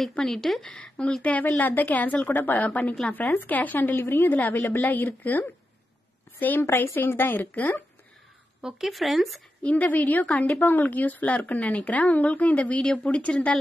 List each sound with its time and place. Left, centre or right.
0.2 s speech: centre
1.2 s a woman's voice: left
6.6 s a woman's voice: left
8.5 s speech: centre
9.6 s a woman's voice: left
10.5 s a woman's voice: left; by 13.6 s centre